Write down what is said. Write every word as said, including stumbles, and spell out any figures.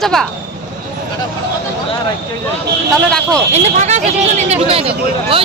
যাবা? তাহলে রাখো। এনে ফাঁকা আছে, দুজন এনে ঢুকাই দাও। ওই।